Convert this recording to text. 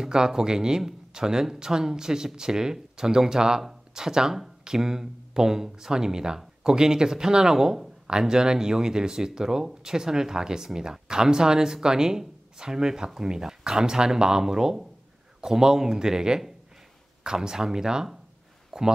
고객님, 저는 1077 전동차 차장 김봉선입니다. 고객님께서 편안하고 안전한 이용이 될 수 있도록 최선을 다하겠습니다. 감사하는 습관이 삶을 바꿉니다. 감사하는 마음으로 고마운 분들에게 감사합니다.